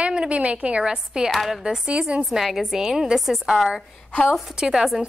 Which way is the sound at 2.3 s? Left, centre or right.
Centre.